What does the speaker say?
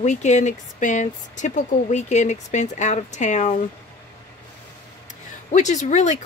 Weekend expense, typical weekend expense out of town, which is really